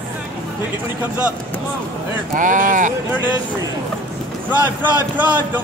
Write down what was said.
Take it when he comes up. There it is. Drive, drive, drive. Don't.